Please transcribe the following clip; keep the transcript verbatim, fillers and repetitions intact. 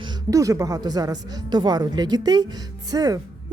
Дуже багато зараз товару для дітей. Це